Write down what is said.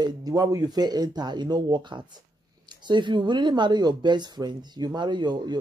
The one wey you first enter, e no work out. So if you really marry your best friend, you marry your.